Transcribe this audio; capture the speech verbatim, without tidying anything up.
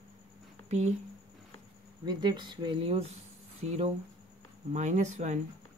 P with its values zero, minus one.